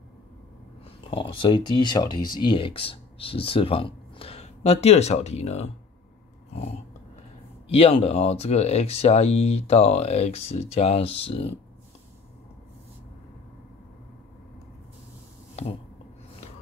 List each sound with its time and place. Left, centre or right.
1.1 s speech: centre
7.2 s speech: left
15.5 s a sound: left